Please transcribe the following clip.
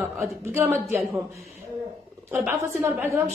بالغرامات ديالهم. 4.4 غرام.